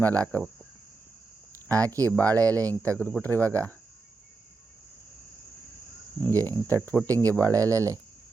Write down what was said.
ಮೇಲೆ ಹಾಕಬೇಕು. ಹಾಕಿ ಬಾಳೆ ಎಲೆ ಹಿಂಗೆ ತೆಗೆದ್ಬಿಟ್ರೆ ಇವಾಗ ಹಿಂಗೆ ಹಿಂಗೆ ತಟ್ಬಿಟ್ಟು ಹಿಂಗೆ ಬಾಳೆ ಎಲೆಯಲ್ಲಿ.